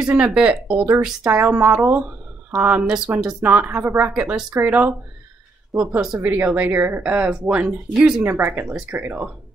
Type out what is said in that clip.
Using a bit older style model. This one does not have a bracketless cradle. We'll post a video later of one using a bracketless cradle.